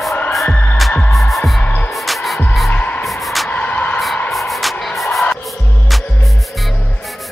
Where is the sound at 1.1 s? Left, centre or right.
Centre.